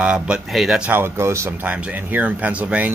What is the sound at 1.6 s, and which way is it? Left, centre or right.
Speech, right.